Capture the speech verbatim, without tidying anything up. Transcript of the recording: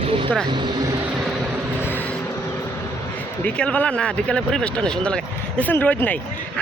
উত্তরা বিকেলবেলা না, বিকেলে পরিবেশটা অনেক সুন্দর লাগে। দেখছেন রোদ নাই।